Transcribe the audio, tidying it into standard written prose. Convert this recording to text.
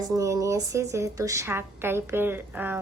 নিয়ে নিয়েছি, যেহেতু শাক টাইপের।